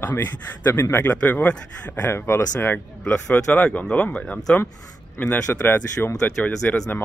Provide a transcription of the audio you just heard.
Ami több mint meglepő volt. Valószínűleg blöffölt vele, gondolom, vagy nem tudom. Minden esetre ez is jól mutatja, hogy azért ez nem.